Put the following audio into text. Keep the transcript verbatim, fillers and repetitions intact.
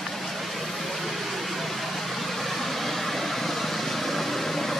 (no speech)